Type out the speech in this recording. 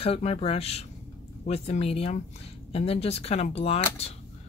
Coat my brush with the medium and then just kind of blot.